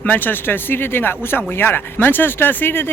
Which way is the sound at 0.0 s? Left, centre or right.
Left.